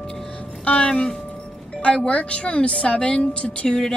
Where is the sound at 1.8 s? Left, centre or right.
Left.